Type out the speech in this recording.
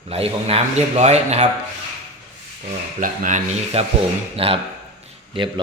ไหลของน้ำเรียบร้อยนะครับ ก็ประมาณนี้ครับผมนะครับ เรียบร้อย